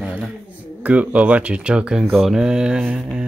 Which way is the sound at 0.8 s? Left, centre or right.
Centre.